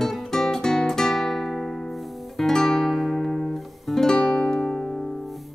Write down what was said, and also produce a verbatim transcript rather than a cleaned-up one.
(no speech)